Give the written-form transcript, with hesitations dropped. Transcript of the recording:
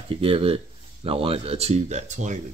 I could give it, and I wanted to achieve that 20